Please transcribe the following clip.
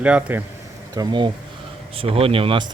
Тому сьогодні у нас.